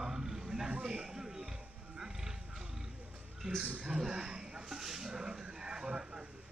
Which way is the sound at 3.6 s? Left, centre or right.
Right.